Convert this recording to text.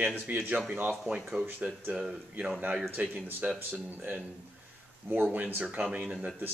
Can this be a jumping off point, Coach, that now you're taking the steps and more wins are coming, and that this